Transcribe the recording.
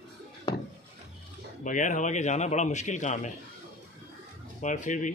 बगैर हवा के जाना बड़ा मुश्किल काम है, पर फिर भी।